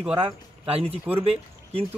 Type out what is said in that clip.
করার রাজনীতি করবে, কিন্তু।